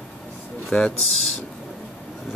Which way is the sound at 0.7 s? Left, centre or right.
Left.